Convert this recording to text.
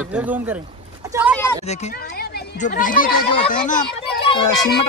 Zoom करें, देखें जो बिजली के जो होते हैं ना सीमेंट।